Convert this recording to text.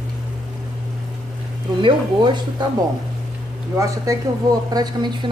Pro meu gosto, tá bom. Eu acho até que eu vou praticamente